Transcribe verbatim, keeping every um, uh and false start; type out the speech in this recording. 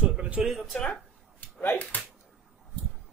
মানে ছড়িয়ে যাচ্ছে না, রাইট?